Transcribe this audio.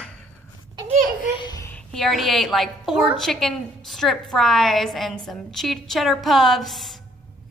He already ate like 4 chicken strip fries and some cheddar puffs.